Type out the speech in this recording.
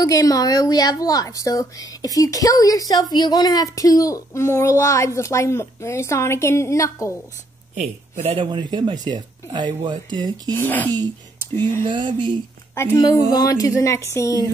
Game Mario, we have lives. So if you kill yourself, you're going to have 2 more lives, just like Sonic and Knuckles. Hey, but I don't want to kill myself. I want to kill. Do you love me? Let's move on to the next scene.